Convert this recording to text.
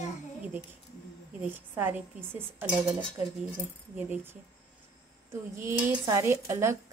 ये देखिए, ये देखिए सारे पीसेस अलग अलग कर दिए गए। ये देखिए, तो ये सारे अलग।